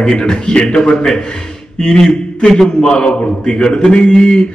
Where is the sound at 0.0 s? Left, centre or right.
Left.